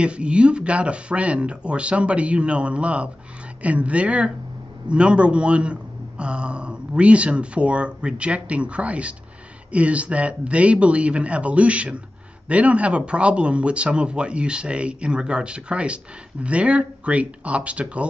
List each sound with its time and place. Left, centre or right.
0.0 s speech: right